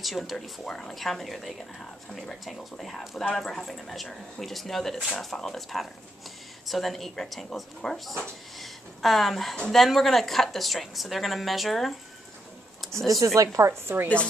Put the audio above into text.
And 34. Like, how many are they going to have? How many rectangles will they have without ever having to measure? We just know that it's going to follow this pattern. So then 8 rectangles, of course. Then we're going to cut the string. So they're going to measure. So this is like part 3. This